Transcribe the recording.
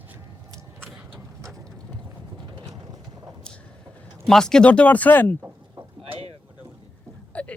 মাছ কি ধরতে পারছেন?